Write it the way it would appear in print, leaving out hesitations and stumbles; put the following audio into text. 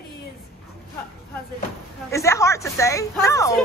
Is positive. Is that hard to say? No.